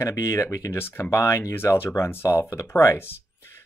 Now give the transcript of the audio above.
Going to be that we can just combine, use algebra, and solve for the price.